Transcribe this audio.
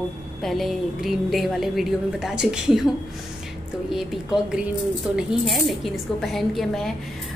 पहले green day वाले video में बता चुकी हूँ। तो ये पीकॉक ग्रीन तो नहीं है, लेकिन इसको पहन के मैं